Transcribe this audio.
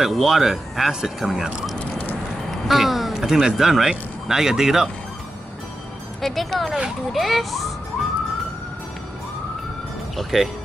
Like water, acid coming out. Okay, I think that's done, right? Now you got to dig it up. I think I'm going to do this. Okay.